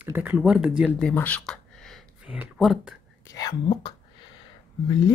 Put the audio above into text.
داك الورد ديال دمشق، فيه الورد كيحمق. ملي.